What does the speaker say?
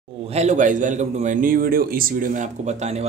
Hello guys, welcome to my new video. इस video में आपको बताने वाला